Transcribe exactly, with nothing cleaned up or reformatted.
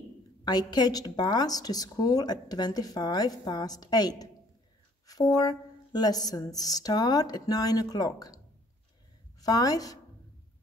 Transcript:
I catch the bus to school at twenty-five past eight. Four. Lessons start at nine o'clock. Five.